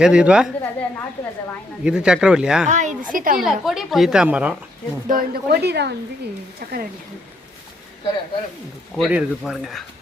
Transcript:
எது இதுவா? இது சக்கரவள்ளியா? இது சீதா மரம். சீதா மரம். இந்த கொடி தான் வந்து சக்கரவள்ளி. கொடி இருக்குது பாருங்க.